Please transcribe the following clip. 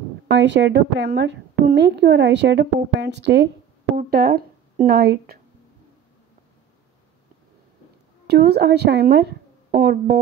Eyeshadow primer to make your eyeshadow pop and stay put all night. Choose a shimmer or